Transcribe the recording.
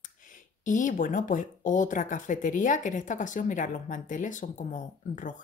Y bueno, pues otra cafetería que en esta ocasión, mirad, los manteles son como